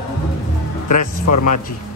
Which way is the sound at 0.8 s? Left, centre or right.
Left.